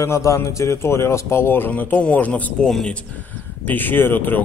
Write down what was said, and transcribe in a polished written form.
На данной территории расположены, то можно вспомнить пещеру трех.